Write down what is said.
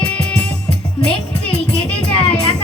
মেঘ যেই কেটে যায়।